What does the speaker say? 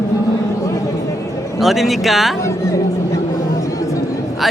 어딥니까? 아,